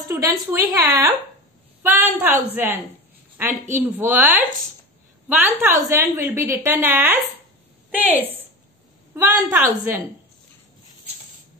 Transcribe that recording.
Students, we have 1000, and in words 1000 will be written as this, 1000.